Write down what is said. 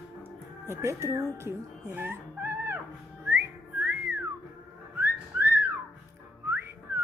É Petrúquio, é.